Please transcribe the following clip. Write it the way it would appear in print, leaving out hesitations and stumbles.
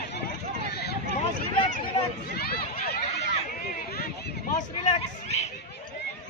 Boss, relax, relax. Boss, relax.